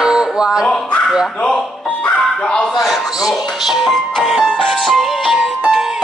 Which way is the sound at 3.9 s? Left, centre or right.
Centre.